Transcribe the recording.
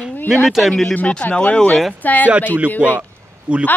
Mimi time nilimeet na wewe si ati ulikuwa.